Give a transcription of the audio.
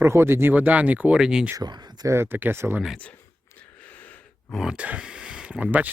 Проходить ні вода, ні корінь, нічого. Це таке солонець. От. От бачите.